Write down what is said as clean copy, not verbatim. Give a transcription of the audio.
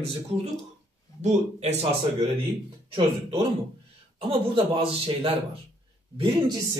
Kurduk. Bu esasa göre değil çözdük. Doğru mu? Ama burada bazı şeyler var. Birincisi.